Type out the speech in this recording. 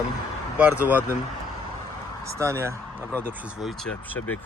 W bardzo ładnym stanie, naprawdę przyzwoicie. Przebieg.